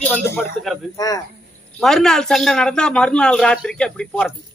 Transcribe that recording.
வந்து படுத்துக்கிறது. மறுநாள் சண்டை நடந்தா மறுநாள் ராத்திரிக்கு அப்படி போறது.